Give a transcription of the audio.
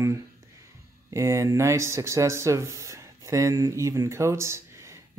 In nice successive thin even coats.